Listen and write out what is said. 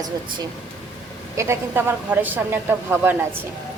হচ্ছে। এটা কিন্তু আমার ঘরের সামনে একটা ভবন আছে।